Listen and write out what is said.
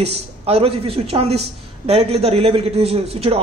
Otherwise, if you switch on this directly, the relay will get switched.